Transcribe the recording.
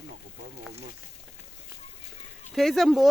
Koparma olmaz. Teyzem bu.